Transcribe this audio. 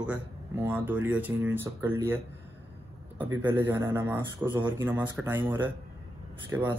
मुँह हाथ धो लिया, चेंज वेंज सब कर लिया। अभी पहले जाना है नमाज को, ज़ोहर की नमाज का टाइम हो रहा है, उसके बाद।